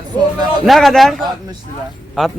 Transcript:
Ne kadar? 60 lira.